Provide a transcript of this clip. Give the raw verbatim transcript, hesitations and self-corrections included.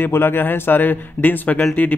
बोला गया है। सारे डीन्स, फैकल्टी।